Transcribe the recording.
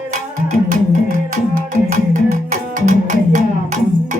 நானே நன்னா. ஐயா.